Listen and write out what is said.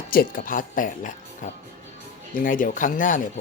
7 กับ part 8 แล้วครับ ยังไงเดี๋ยวครั้งหน้าเนี่ย